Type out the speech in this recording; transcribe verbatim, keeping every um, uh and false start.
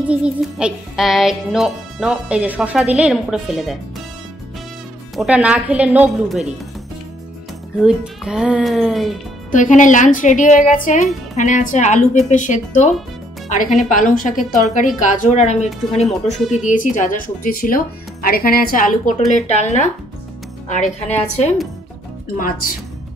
এই no no, এই যে শশা দিলে এরকম করে ফেলে দেয়, ওটা না খেলে no blueberry. Good girl. তো এখানে লাঞ্চ রেডি হয়ে গেছে। এখানে আছে আলু পেঁপে সেদ্ধ, আর এখানে পালং শাকের তরকারি, গাজর, আর আমি একটুখানি মটরশুঁটি দিয়েছি, যা যা সবজি ছিল। আর এখানে আছে আলু পটলের ডালনা, আর এখানে আছে মাছ।